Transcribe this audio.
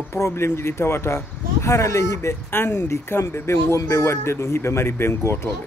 Problèmeji ɗi tawata hara le hiɓe anndi kamɓe ɓen wonɓe waɗde ɗum hiɓe mari ben gootooɓe.